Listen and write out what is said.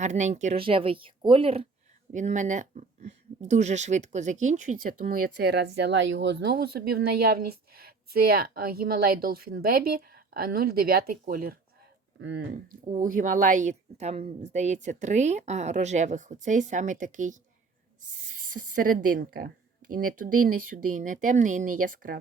Гарненький рожевий колір. Він у мене дуже швидко закінчується, тому я цей раз взяла його знову собі в наявність. Це Himalaya Dolphin Baby 09 колір. У Гімалаї там, здається, три рожевих. Оцей саме такий серединка. І не туди, і не сюди, і не темний, і не яскравий.